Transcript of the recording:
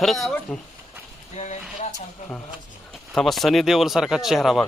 खरंच. थांबा, सनी देओल सारखा चेहरा बघा.